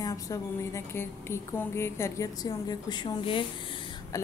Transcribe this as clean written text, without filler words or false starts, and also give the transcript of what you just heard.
आप सब? उम्मीद है कि ठीक होंगे, खैरियत से होंगे, खुश होंगे।